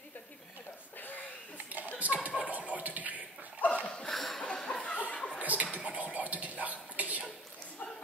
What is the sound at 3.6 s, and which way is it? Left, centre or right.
Dog, left.